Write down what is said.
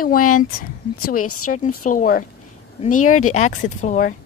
Went to a certain floor near the exit floor.